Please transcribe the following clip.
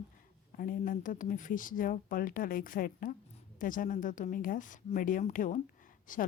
आणि नंतर तुम्ही फिश जेव्हा पलटाल एक साईडनं, त्याच्यानंतर तुम्ही गॅस मिडियम ठेवून.